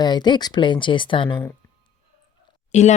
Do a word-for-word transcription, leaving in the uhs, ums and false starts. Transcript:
అయితే ఎక్స్ప్లెయిన్ చేస్తాను. ఇలా.